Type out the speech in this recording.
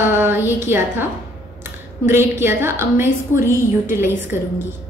ये किया था, ग्रेट किया था, अब मैं इसको रीयूटिलाइज करूँगी।